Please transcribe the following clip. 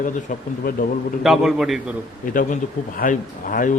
সব কিন্তু ভাই double body. Double বডির গরু। এটাও কিন্তু খুব হাই হাই।